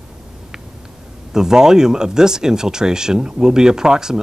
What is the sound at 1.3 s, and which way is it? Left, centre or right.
Speech, centre.